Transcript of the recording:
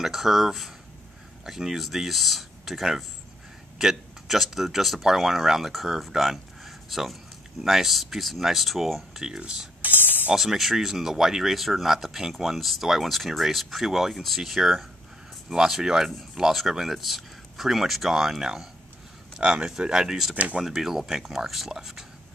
The curve, I can use these to kind of get just the part I want around the curve done. So nice piece, nice tool to use. Also make sure you're using the white eraser, not the pink ones. The white ones can erase pretty well. You can see here in the last video I had a lot of scribbling that's pretty much gone now. If I had used the pink one, there'd be little pink marks left.